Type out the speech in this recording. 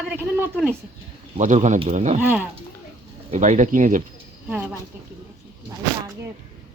আমাদের এখানে নতুন এসেছে। বছরখানেক ধরে না? হ্যাঁ। এই বাড়িটা কিনেছে? হ্যাঁ, বাড়িটা কিনেছে। বাড়িটা আগে।